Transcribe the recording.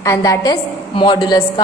And that is modulus का।